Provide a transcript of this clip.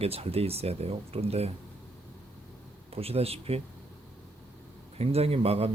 게 잘 돼 있어야 돼요. 그런데 보시다시피 굉장히 마감이